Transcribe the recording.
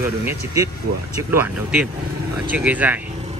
Đường nét chi tiết của chiếc đoạn đầu tiên ở chiếc ghế dài.